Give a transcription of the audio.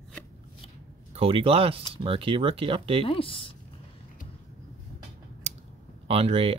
Cody Glass, Marquee Rookie Update. Nice. Andre